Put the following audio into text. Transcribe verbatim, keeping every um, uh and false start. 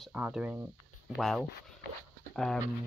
are doing well. Um,